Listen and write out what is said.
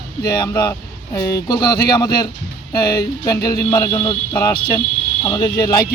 যে আমরা এই কলকাতা থেকে আমাদের এই প্যান্ডেল নির্মাণের জন্য তারা আসছেন। আমাদের যে লাইটিং।